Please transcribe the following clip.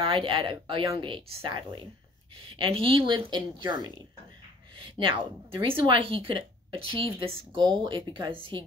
Died at a young age, sadly. And he lived in Germany. Now, the reason why he could achieve this goal is because he